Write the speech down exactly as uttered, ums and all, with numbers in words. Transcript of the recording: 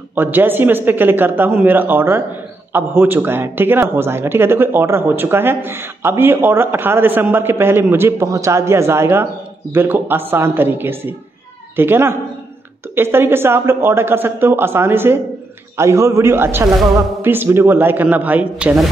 और जैसे ही मैं इस पर क्लिक करता हूँ मेरा ऑर्डर अब हो चुका है, ठीक है ना, हो जाएगा, ठीक है। देखो ऑर्डर हो चुका है। अब ये ऑर्डर अठारह दिसंबर के पहले मुझे पहुंचा दिया जाएगा बिल्कुल आसान तरीके से, ठीक है ना। तो इस तरीके से आप लोग ऑर्डर कर सकते हो आसानी से। I hope video अच्छा लगा होगा, प्लीज़ वीडियो को लाइक करना भाई, चैनल।